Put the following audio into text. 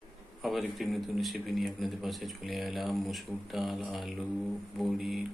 আবার একটি নতুন রেসিপি নিয়ে আপনাদের পাশে চলে এলাম। মুসুর ডাল, আলু, বড়ি,